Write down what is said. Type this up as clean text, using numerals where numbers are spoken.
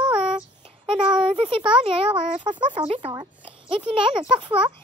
Eh ben, je sais pas, mais alors, franchement, c'est embêtant. Hein. Et puis même, parfois,